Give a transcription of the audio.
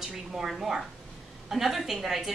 To read more and more. Another thing that I did.